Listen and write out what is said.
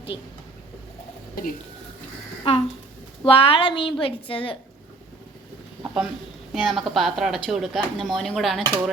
ആ, വാള മീൻ പൊരിച്ചത്. അപ്പം ഇനി നമുക്ക് പാത്രം അടച്ചു കൊടുക്കാം. ഇന്ന് മോനും കൂടാണ് ചോറ്.